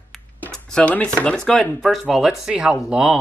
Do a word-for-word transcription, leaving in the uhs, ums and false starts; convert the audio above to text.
So let me see, let me go ahead and first of all, let's see how long.